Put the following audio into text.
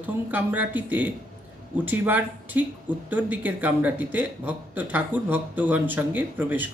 প্রথম কামরাটিতে উঠিবার ঠিক উত্তর দিকের কামরাটিতে ঠাকুর ভক্তগণ সঙ্গে প্রবেশ।